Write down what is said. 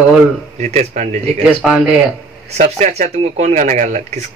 और रितेश पांडे जी का। रितेश पांडे। सबसे अच्छा तुमको कौन गाना गाना किस?